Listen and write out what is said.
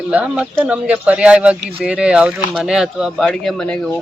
ಇಲ್ಲ. ಮತ್ತೆ ನಮಗೆ ಪರ್ಯಾಯವಾಗಿ ಬೇರೆ ಯಾವುದು ಮನೆ ಅಥವಾ ಬಾಡಿಗೆ ಮನೆಗೆ.